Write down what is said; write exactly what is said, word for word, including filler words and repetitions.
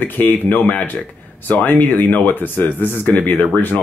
The Cave, No Magic. So I immediately know what this is. This is gonna be the original.